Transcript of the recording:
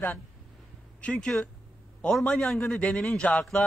Çünkü orman yangını denilince akla